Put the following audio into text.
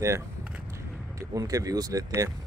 हैं कि उनके व्यूज़ लेते हैं।